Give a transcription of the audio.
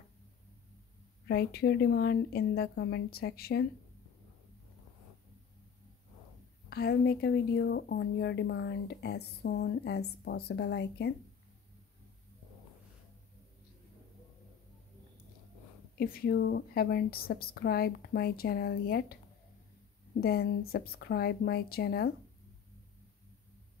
Write your demand in the comment section. I'll make a video on your demand as soon as possible I can. If you haven't subscribed my channel yet, then subscribe my channel.